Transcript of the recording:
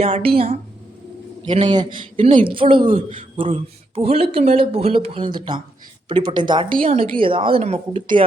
என் அடியான் என்னைய என்ன இவ்வளவு ஒரு புகழுக்கு மேலே புகழ புகழ்ந்துட்டான். இப்படிப்பட்ட இந்த அடியானுக்கு ஏதாவது நம்ம கொடுத்தே.